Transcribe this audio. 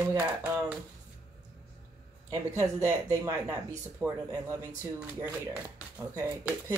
We got, and because of that, they might not be supportive and loving to your hater, okay? It